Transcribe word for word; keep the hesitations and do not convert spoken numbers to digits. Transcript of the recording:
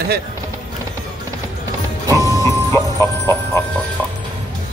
Hit.